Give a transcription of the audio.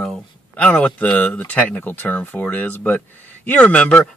I don't know what the technical term for it is, but you remember.